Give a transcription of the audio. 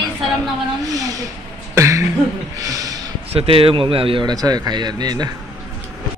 So त्यही हो, म पनि अब एउटा छ खाइहाल्ने होइन।